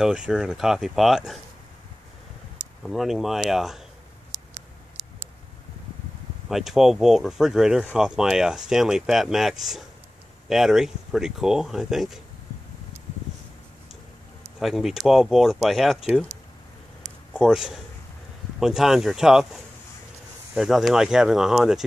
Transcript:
Toaster and a coffee pot. I'm running my my 12 volt refrigerator off my Stanley FatMax battery. Pretty cool, I think. So I can be 12 volt if I have to. Of course, when times are tough, there's nothing like having a Honda